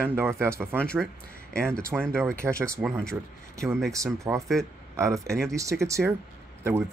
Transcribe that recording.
$10 Fast 500 and the $20 CashX 100. Can we make some profit out of any of these tickets here? That would be